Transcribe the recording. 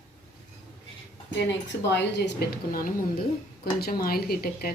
నేను eggs boil చేసి పెట్టుకున్నాను ముందు. కొంచెం ఆయిల్ హీట్ ఎక్కాక.